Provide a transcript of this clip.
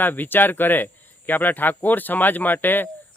વિચાર કરે કે આપણા ઠાકોર સમાજ માટે.